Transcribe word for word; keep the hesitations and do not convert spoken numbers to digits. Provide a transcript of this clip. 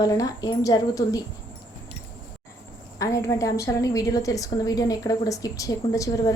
వలన ఏం జరుగుతుంది అనేటువంటి అంశాలని వీడియోలో తెలుసుకున్న వీడియోని ఎక్కడ కూడా స్కిప్ చేయకుండా చివరి వరకు.